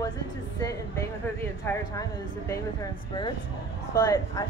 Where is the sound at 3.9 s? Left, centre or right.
Centre.